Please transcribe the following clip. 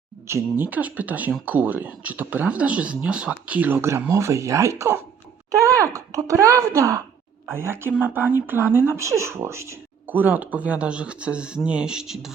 Dziennikarz pyta się kury, czy to prawda, że zniosła kilogramowe jajko? Tak, to prawda. A jakie ma pani plany na przyszłość? Kura odpowiada, że chce znieść.